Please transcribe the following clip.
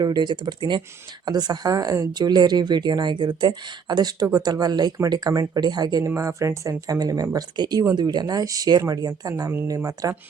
Video ಜೊತೆ ಬರ್ತೀನಿ. ಅದು ಸಹ ಜ್ಯುವೆಲರಿ ವಿಡಿಯೋನ ಆಗಿರುತ್ತೆ. ಆದಷ್ಟು ಗೊತ್ತಲ್ವ, ಲೈಕ್ ಮಾಡಿ, ಕಮೆಂಟ್ ಮಾಡಿ, ಹಾಗೆ ನಿಮ್ಮ friends and family ಮೆಂಬರ್ಸ್ಗೆ ಈ ಒಂದು ವಿಡಿಯೋನ ಶೇರ್ ಮಾಡಿ ಅಂತ ನಾನು ನಿಮ್ಮ ಹತ್ರ.